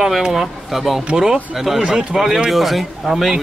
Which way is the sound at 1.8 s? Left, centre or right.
Right.